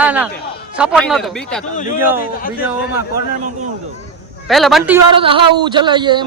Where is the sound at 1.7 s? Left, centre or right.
Left.